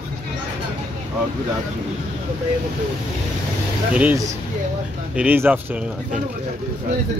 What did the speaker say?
Oh, good afternoon. It is afternoon, I think.